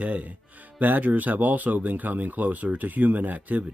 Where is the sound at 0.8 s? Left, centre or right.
Right.